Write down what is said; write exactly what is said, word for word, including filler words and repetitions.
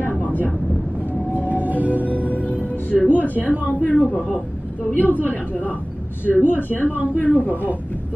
站方向。驶过前方汇入口后，走右侧两车道。驶过前方汇入口后。